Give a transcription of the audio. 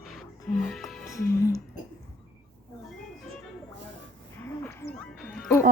마지막 쿠키.